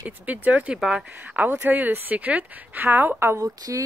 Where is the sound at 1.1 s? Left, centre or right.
Right.